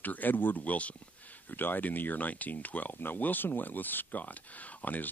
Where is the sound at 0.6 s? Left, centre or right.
Left.